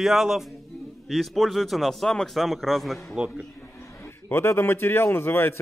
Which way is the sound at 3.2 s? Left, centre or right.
Centre.